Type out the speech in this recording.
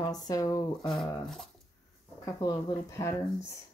Also, a couple of little patterns.